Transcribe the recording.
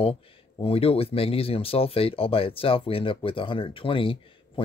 When we do it with magnesium sulfate all by itself, we end up with 120.5